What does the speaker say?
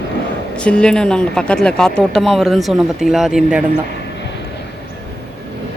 சில்லுன்னு நாங்கள் பக்கத்தில் காத்தோட்டமாக வருதுன்னு சொன்னோம் பார்த்தீங்களா, அது இந்த இடம்தான்.